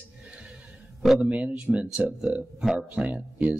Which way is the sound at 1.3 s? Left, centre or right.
Right.